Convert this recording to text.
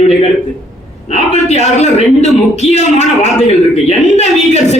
என்னுடைய கருத்து. 46ல ரெண்டு முக்கியமான வார்த்தைகள் இருக்கு. எந்த வீக்கர்.